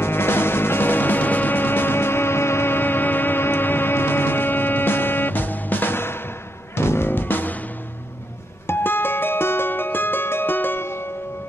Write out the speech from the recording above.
(no speech)